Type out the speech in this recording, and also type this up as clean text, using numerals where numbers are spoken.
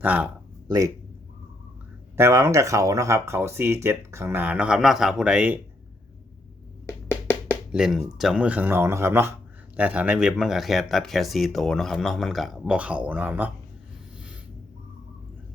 ถ้าเลข แต่ว่ามันก็เข้าเนาะครับ เข้า 47 ข้างหน้าเนาะครับเนาะ ถ้าผู้ใดเล่นเจ้ามือข้างนอกเนาะครับเนาะ แต่ถ้าในเว็บมันก็แค่ตัดแค่สี่โตเนาะครับเนาะ มันก็บ่เข้าเนาะครับเนาะ